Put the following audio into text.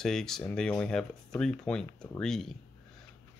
Takes, and they only have 3.3.